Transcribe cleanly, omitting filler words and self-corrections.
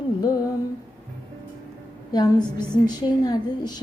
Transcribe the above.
Yalnız bizim şey nerede?